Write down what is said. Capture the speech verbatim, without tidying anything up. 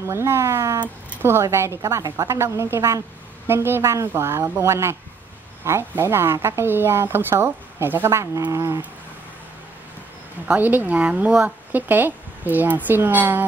Muốn thu hồi về thì các bạn phải có tác động lên cái van, lên cái van của bộ nguồn này. Đấy, đấy là các cái thông số để cho các bạn có ý định mua thiết kế thì xin.